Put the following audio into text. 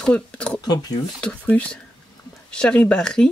Tropius. Tropius. Charibari.